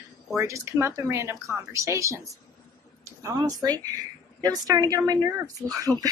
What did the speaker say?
or just come up in random conversations. Honestly, it was starting to get on my nerves a little